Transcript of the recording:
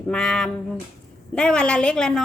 มา ได้วันละเล็กละน้อย